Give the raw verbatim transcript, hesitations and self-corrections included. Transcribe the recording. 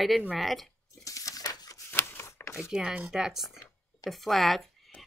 And red. Again, that's the flag.